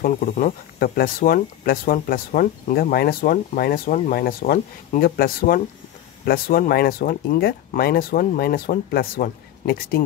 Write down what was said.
1 கொடுக்கணும். இப்போ +1 +1 +1, இங்கே -1 -1 -1, இங்கே +1 +1 -1, இங்கே -1 -1 +1. நெக்ஸ்ட்.